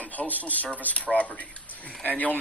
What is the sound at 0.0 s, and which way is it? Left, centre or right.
A man's voice, left.